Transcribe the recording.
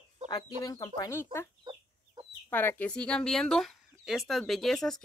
Activen campanita para que sigan viendo estas bellezas.